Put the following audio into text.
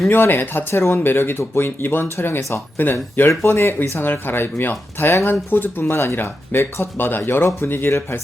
김요한의 다채로운 매력이 돋보인 이번 촬영에서 그는 10번의 의상을 갈아입으며 다양한 포즈뿐만 아니라 매 컷마다 여러 분위기를